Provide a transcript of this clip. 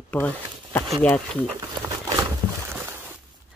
Po, takoyaki.